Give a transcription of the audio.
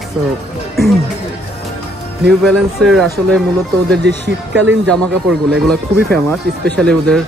তো নিউ ব্যালেন্সের আসলে মূলত ওদের যে শীতকালীন জামা কাপড়গুলো, এগুলো খুবই ফেমাস, স্পেশালি ওদের।